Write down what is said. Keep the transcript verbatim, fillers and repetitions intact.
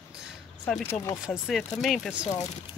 Sabe o que eu vou fazer também, pessoal?